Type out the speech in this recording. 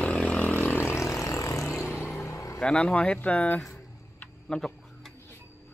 Cái nan hoa hết 50.